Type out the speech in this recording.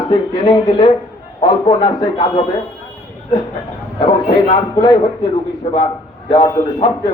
Nursing training দিলে অল্প নার্সে কাজ হবে এবং সেই নার্সগুলাই হচ্ছে রোগী সেবা দেওয়ার জন্য সবচেয়ে।